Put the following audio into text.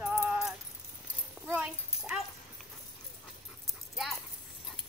Dog. Roy, out. Yes.